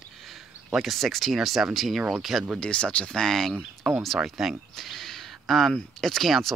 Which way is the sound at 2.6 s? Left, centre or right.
Left.